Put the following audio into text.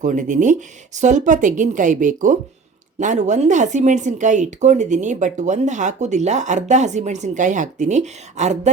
ಇಟ್ಕೊಂಡಿದ್ದೀನಿ. ಸ್ವಲ್ಪ ತೆಂಗಿನಕಾಯಿ ಬೇಕು. ನಾನು ಒಂದು ಹಸಿಮೆಣಸಿನ್ಕಾಯಿ ಇಟ್ಕೊಂಡಿದ್ದೀನಿ, ಬಟ್ ಒಂದು ಹಾಕೋದಿಲ್ಲ, ಅರ್ಧ ಹಸಿಮೆಣಸಿನ್ಕಾಯಿ ಹಾಕ್ತೀನಿ. ಅರ್ಧ.